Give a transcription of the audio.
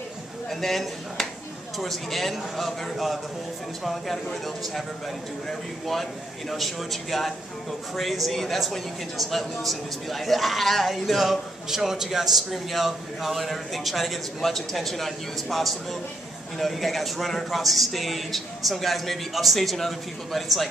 And then towards the end of the whole fitness modeling category, they'll just have everybody do whatever you want, you know, show what you got, go crazy. That's when you can just let loose and just be like, ah, you know, show what you got, scream, yell, holler, and everything. Try to get as much attention on you as possible. You know, you got guys running across the stage. Some guys may be upstaging other people, but it's like,